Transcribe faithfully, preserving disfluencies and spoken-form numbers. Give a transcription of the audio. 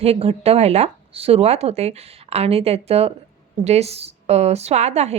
हे घट्ट व्हायला सुरुवात होते आणि त्याचं जे स्वाद आहे.